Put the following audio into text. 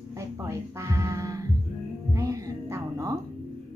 ไปปล่อยปลา ให้อาหารเต่าเนาะ